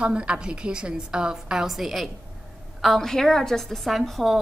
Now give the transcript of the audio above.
Common applications of LCA. Here are just the sample.